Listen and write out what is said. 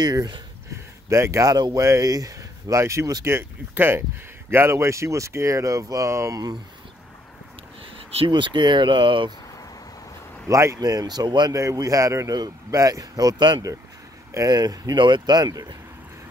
That got away, like she was scared. Okay, got away. She was scared of lightning. So one day we had her in the back of thunder, and you know it thundered.